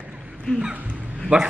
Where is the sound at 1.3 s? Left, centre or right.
Right.